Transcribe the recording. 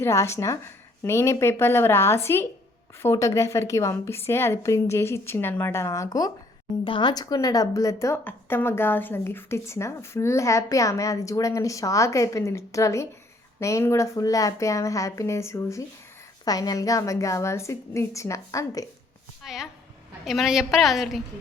రాసిన. నేనే పేపర్లో రాసి ఫోటోగ్రాఫర్కి పంపిస్తే అది ప్రింట్ చేసి ఇచ్చిండనమాట నాకు. దాచుకున్న డబ్బులతో అత్తమ్మకు కావాల్సిన గిఫ్ట్ ఇచ్చిన. ఫుల్ హ్యాపీ ఆమె. అది చూడంగానే షాక్ అయిపోయింది లిటరలీ. నేను కూడా ఫుల్ హ్యాపీ ఆమె హ్యాపీనెస్ చూసి. ఫైనల్గా ఆమెకు కావాల్సి ఇచ్చిన, అంతే. ఏమైనా చెప్పరా అదొకటి?